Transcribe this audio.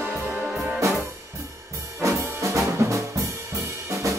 (no speech)